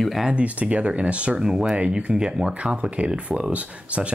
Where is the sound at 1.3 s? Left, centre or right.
Centre.